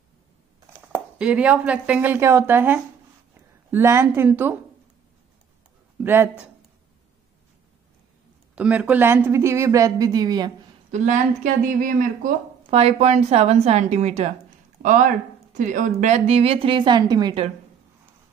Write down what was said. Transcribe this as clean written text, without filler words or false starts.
Area of rectangle क्या होता है? Length into breadth. तो मेरे को लेंथ भी दी हुई है, ब्रेथ भी दी हुई है। तो लेंथ क्या दी हुई है मेरे को? 5.7 सेंटीमीटर और ब्रेथ दी हुई है 3 सेंटीमीटर।